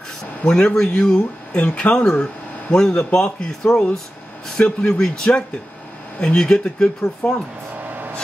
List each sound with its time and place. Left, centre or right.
0.5 s a man's voice: centre
7.9 s vehicle: right